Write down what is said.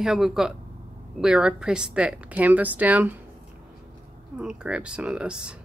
How we've got where I pressed that canvas down. I'll grab some of this.